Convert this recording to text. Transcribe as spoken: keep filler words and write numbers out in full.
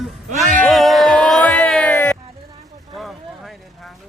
โอ้ย ก็ขอให้เดินทาง